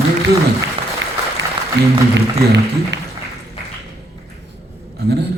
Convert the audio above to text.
മുഴുവൻ നീന്തി വൃത്തിയാക്കി. അങ്ങനെ.